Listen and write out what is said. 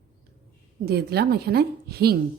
দিয়ে দিলাম এখানে হিং।